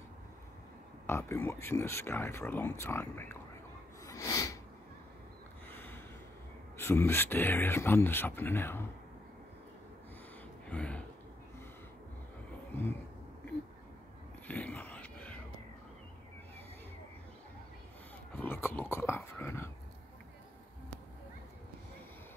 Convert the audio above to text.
I've been watching the sky for a long time, mate. Some mysterious madness happening here. Yeah. Have a look at that for a minute.